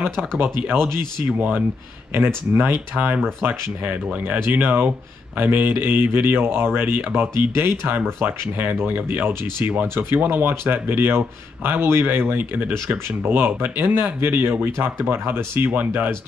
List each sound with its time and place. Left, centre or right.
0.1 s speech: centre
0.4 s speech: right